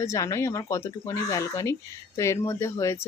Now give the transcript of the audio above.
জানোই আমার কতটুকুনি ব্যালকনি, তো এর মধ্যে হয়েছে।